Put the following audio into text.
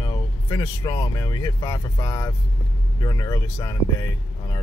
Finished strong, man. We hit 5 for 5 during the early signing day on our